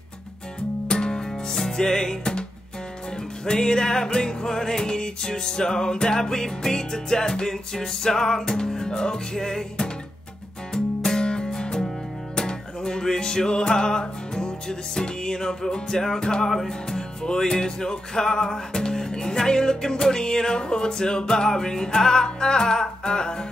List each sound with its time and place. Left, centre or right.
0.8 s music: left
3.4 s music: left
16.4 s music: centre
17.2 s music: centre